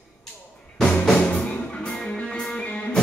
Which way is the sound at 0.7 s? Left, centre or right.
Centre.